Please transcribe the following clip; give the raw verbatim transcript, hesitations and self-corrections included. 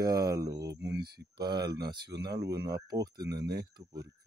O municipal, nacional, bueno, aposten en esto porque